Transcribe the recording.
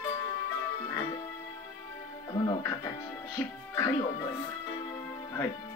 まずこの形をしっかり覚えな。はい。